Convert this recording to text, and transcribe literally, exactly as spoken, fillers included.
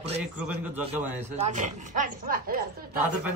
पुरा एक रोपनीको जग्गा बनाएछ। तातो।